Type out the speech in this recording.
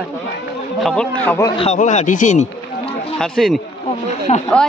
কাপড় কাটিছে নি? কাটছে নি?